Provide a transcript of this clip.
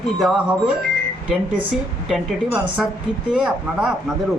কি দেওয়া হবে। টেন্টেটিভ আনসার কিতে আপনারা আপনাদের।